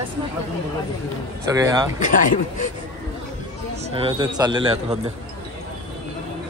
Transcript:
सगळे. हा, सगळं तेच चाललेलं आहे आता सध्या.